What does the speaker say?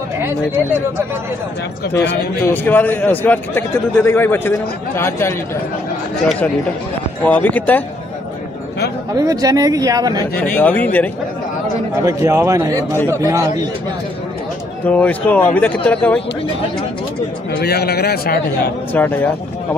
नहीं। तो उसके बाद कितने कितने दूध दे देगी भाई बच्चे देने में? 4-4 लीटर। 4-4 लीटर। वो अभी कितना है? अभी वो जने की 51 है। अच्छा, तो अभी नहीं दे रही? अबे 51 है, मतलब यहाँ अभी। तो इसको अभी तक कितना लगा भाई? अभी तक लग रहा है 60,000। 60,000। अब।